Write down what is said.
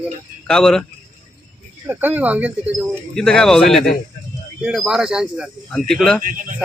का बरं? कमी भाव गेले त्याच्यामुळे. तिथं काय भाव गेले ते? तिकडे 1280 झाले. आणि तिकडं?